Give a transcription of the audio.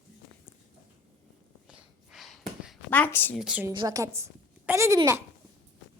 Bak şimdi turuncu roket. Beni dinle.